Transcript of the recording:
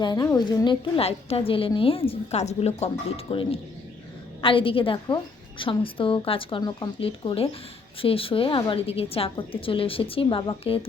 যায় না, ওই জন্য একটু লাইটটা জ্বেলে নিয়ে কাজগুলো কমপ্লিট করে নিই। আর এদিকে দেখো সমস্ত কাজকর্ম কমপ্লিট করে ফ্রেশ হয়ে আবার এদিকে চা করতে চলে এসেছি। বাবাকে।